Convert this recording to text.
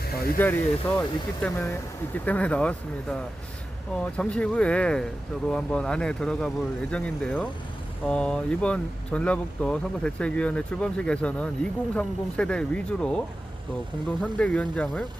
이 자리에서 있기 때문에 나왔습니다. 잠시 후에 저도 한번 안에 들어가 볼 예정인데요. 이번 전라북도 선거대책위원회 출범식에서는 2030 세대 위주로 또 공동선대위원장을